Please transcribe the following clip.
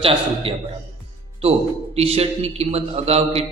50 રૂપિયા બરાબર. તો ટી શર્ટની કિંમત અગાઉ કેટલી?